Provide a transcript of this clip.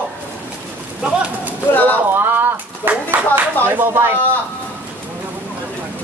啊！早啲發咗埋你冇費。